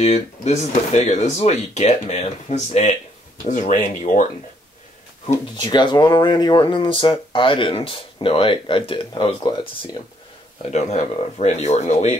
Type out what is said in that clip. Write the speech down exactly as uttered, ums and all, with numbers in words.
Dude, this is the figure. This is what you get, man. This is it. This is Randy Orton. Who did you guys want a Randy Orton in the set? I didn't. No, I, I did. I was glad to see him. I don't have a Randy Orton Elite.